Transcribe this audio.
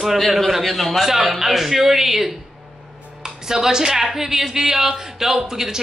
So I'm sure it is. So go check out our previous video. Don't forget to check.